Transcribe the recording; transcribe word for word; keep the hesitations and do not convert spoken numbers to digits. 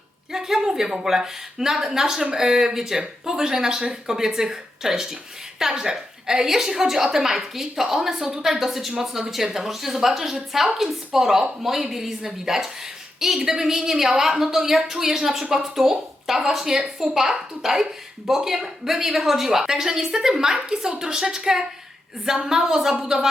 Jak ja mówię w ogóle, nad naszym, e, wiecie, powyżej naszych kobiecych części. Także, e, jeśli chodzi o te majtki, to one są tutaj dosyć mocno wycięte. Możecie zobaczyć, że całkiem sporo mojej bielizny widać. I gdybym jej nie miała, no to ja czuję, że na przykład tu, ta właśnie fupa tutaj, bokiem by mi wychodziła. Także niestety majtki są troszeczkę za mało zabudowane.